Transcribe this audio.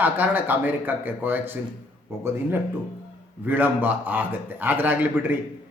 ಆ ಕಾರಣಕ್ಕೆ ಅಮೇರಿಕಕ್ಕೆ ಕೋವ್ಯಾಕ್ಸಿನ್ ಹೋಗೋದು ಇನ್ನಷ್ಟು ವಿಳಂಬ ಆಗುತ್ತೆ. ಆದ್ರಾಗಲಿ ಬಿಡ್ರಿ.